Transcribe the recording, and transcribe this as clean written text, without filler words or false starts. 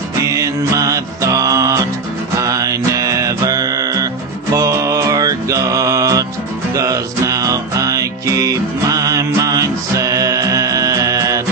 In my thought, I never forgot, 'cause now I keep my mind set.